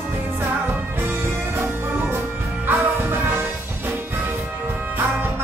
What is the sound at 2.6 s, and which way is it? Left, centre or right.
Music, right.